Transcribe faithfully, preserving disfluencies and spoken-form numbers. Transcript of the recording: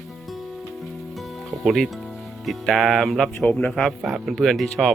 ขอบคุณที่ ติดตามรับชมนะครับ ฝากเพื่อนๆที่ชอบ